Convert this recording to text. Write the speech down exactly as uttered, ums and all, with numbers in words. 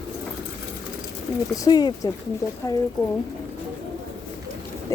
여기도 수입 제품도 팔고.